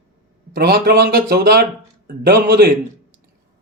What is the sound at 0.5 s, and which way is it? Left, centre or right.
Speech, right.